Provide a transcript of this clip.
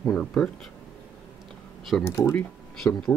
Winner picked. 740, 740.